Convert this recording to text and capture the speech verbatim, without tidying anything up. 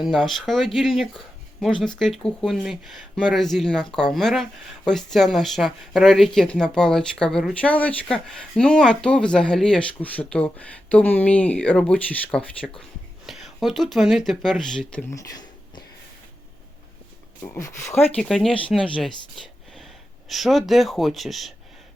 Наш холодильник, можна сказати, кухонний, морозильна камера. Ось ця наша раритетна паличка-виручалочка. Ну, а то взагалі я ж кажу, що то, то мій робочий шкафчик. Отут вони тепер житимуть. В в хаті, звісно, жесть. Що де хочеш.